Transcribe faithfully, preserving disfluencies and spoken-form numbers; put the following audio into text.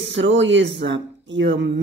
This row is uh, your.